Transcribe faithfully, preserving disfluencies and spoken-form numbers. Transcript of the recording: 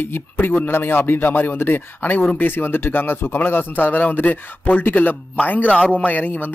இப்படி ஒரு நிலைமையா அப்படின்ற மாதிரி வந்துட்டு அனைவரும் பேசி வந்துட்டு இருக்காங்க. ஸோ கமலஹாசன் சார் வேற வந்துட்டு பொலிட்டிக்கல்ல பயங்கர ஆர்வமாக இறங்கி வந்து.